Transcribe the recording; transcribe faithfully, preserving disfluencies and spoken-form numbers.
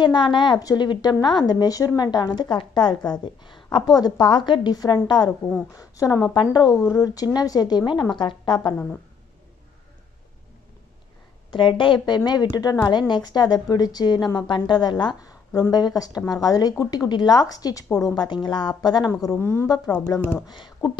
தானே அப்படி சொல்லி விட்டோம்னா அந்த மெஷர்மெண்ட் ஆனது கரெக்டாக இருக்காது. அப்போது அது பார்க்க டிஃப்ரெண்ட்டாக இருக்கும். ஸோ நம்ம பண்ணுற ஒவ்வொரு சின்ன விஷயத்தையுமே நம்ம கரெக்டாக பண்ணணும். த்ரெட்டை எப்பயுமே விட்டுட்டோம்னாலே நெக்ஸ்ட் அதை பிடிச்சி நம்ம பண்ணுறதெல்லாம் ரொம்பவே கஷ்டமாக இருக்கும். அதுலேயும் குட்டி குட்டி லாக் ஸ்டிச் போடுவோம் பார்த்தீங்களா, அப்போ தான் நமக்கு ரொம்ப ப்ராப்ளம் வரும். குட்டி.